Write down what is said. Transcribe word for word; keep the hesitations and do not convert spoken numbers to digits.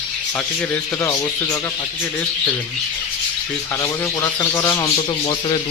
পাখিকে রেস্ট দেওয়া অবশ্যই দরকার, পাখিকে রেস্ট দেবেন। যদি সারা বছর প্রোডাকশান করান, অন্তত বছরে।